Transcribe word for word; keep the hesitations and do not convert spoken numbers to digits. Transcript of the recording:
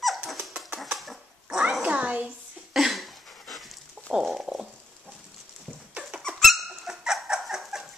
Hi, guys. Oh.